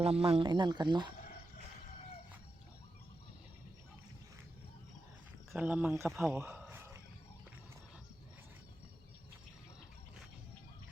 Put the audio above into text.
ละมังไอ้นั่นกันเนาะ กะละมังกะเพรา